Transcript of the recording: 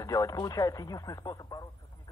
Сделать. Получается, единственный способ бороться с